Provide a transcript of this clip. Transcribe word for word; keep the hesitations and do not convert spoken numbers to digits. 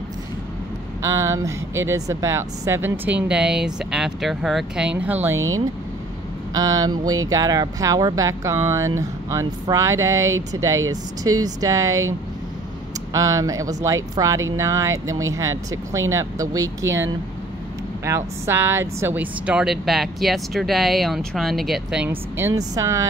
Um, it is about seventeen days after Hurricane Helene. Um, we got our power back on on Friday. Today is Tuesday. Um, it was late Friday night. Then we had to clean up the weekend outside. So we started back yesterday on trying to get things inside.